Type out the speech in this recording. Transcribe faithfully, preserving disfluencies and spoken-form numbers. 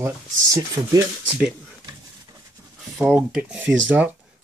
Let it sit for a bit. It's a bit fog, bit fizzed up.